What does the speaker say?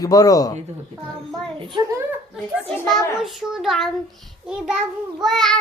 বড়? বাবু শুধু এই বাবু।